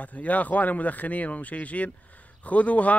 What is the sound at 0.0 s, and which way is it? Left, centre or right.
Speech, left.